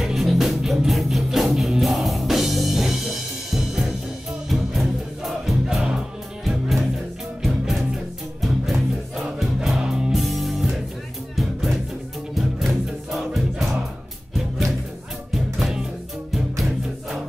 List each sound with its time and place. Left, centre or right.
0.0 s music: centre
10.1 s music: centre
16.3 s music: centre